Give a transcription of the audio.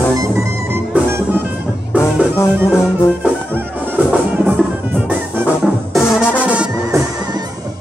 (no speech)